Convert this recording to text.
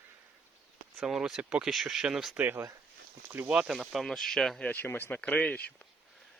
В цьому році поки що ще не встигли обклювати, напевно, ще я чимось накрию, щоб.